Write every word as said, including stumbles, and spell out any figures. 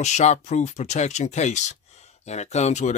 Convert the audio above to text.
Shockproof protection case, and it comes with